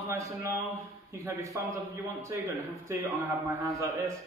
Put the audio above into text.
Nice and long. You can have your thumbs up if you want to, you don't have to. I'm gonna have my hands like this.